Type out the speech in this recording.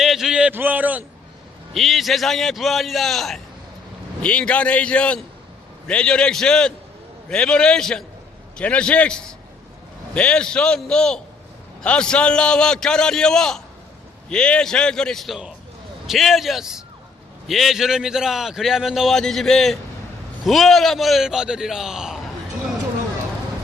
예수의 부활은 이 세상의 부활이다. Incarnation, Resurrection, Revelation, Genesis, 메소노 하살라와 카라리아와 예수 그리스도, Jesus. 예수를 믿어라. 그리하면 너와 네 집에 구원함을 받으리라.